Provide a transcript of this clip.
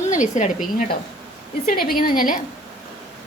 വിസിലടിപ്പിക്കും കേട്ടോ. വിസിലടിപ്പിക്കുന്ന പറഞ്ഞാൽ.